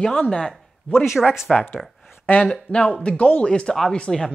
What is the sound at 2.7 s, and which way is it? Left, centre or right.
A woman's voice, left.